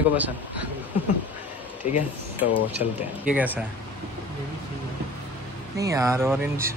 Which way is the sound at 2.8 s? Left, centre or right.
Left.